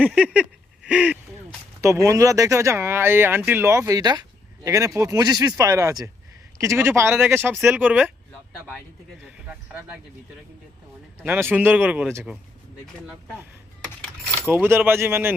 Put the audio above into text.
তো বন্ধুরা দেখতে পাচ্ছ এই আন্টির লফ এইটা, এখানে 25 পিস পায়রা আছে। কিছু কিছু পায়রা রেখে সব সেল করবে। লফটা বাইরে থেকে যতটা খারাপ লাগছে, ভিতরে কিন্তু এর থেকে অনেকটা। না না, সুন্দর করে করেছে খুব। দেখবেন লফটা। কবুতরবাজি মানে।